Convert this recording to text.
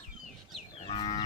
(no speech)